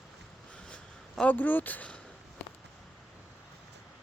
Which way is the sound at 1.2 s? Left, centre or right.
Left.